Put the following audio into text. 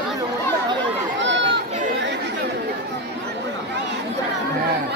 হ্যাঁ।